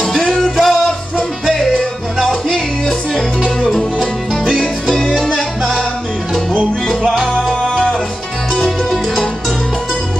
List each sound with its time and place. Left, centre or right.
0.1 s music: centre
3.6 s music: centre
5.2 s salsa music: centre
7.6 s music: centre
8.5 s music: centre